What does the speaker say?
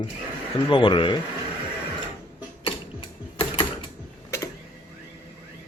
햄버거를.